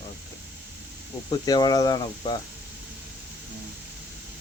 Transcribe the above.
Okay. உப்பு தேவையில்லாதான உப்பா? ம்.